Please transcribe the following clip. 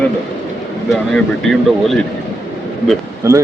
ഇതാണെങ്കിൽ വെടിയുണ്ട പോലെ ഇരിക്കും. ഇത് നല്ല.